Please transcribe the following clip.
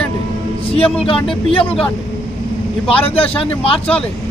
సీఎంలు కాండి, పిఎంలు కాండి, ఈ భారతదేశాన్ని మార్చాలి.